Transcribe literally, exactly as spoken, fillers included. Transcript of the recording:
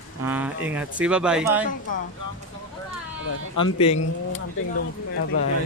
Ah, ingat. Sige, bye-bye. Bye. Amping. Amping dong. Bye-bye.